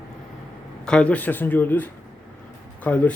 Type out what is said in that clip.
Koridor hissəsini gördünüz. Koridor.